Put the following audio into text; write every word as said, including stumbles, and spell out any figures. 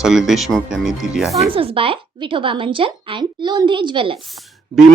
Salil Deshmukh यांनी दिली आहे. Sponsors by Vithoba Manchan and Londhe Jewellers. Bhima.